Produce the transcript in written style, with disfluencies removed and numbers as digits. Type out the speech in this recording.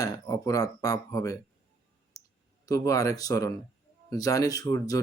অপরাধ পাপ হবে। তবু আরেক চরণ, জানি সূর্য।